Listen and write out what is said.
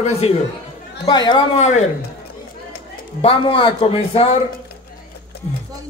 Vencido. Vaya, vamos a ver. Vamos a comenzar.